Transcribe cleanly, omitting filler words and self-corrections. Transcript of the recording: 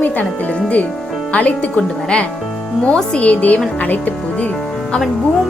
அடிமைத்தனத்திலிருந்து அழைத்து கொண்டு வர மோசேயை தேவன் அழைத்த போது அவன் பூமி.